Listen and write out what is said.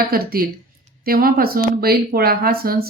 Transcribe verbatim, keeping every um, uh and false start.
करतील. तेव्हापासून बैलपोळा हा सण.